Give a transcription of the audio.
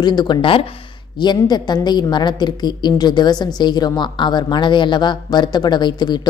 புரிந்து கொண்டார். எந்த தந்தையின் மரணத்திற்கு இன்று திவசம் செய்கிறோமோ அவர் மனதை அல்லவா வருத்தப்பட வைத்து விட்டோம்.